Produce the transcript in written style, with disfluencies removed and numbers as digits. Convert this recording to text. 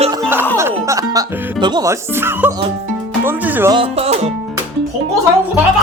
너무 맛있어. 아, 던지지 마. 벚꽃 사온 거 봐봐.